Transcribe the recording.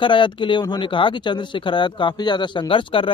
आजाद के लिए उन्होंने कहा कि चंद्रशेखर आजाद काफी ज्यादा संघर्ष कर रहे।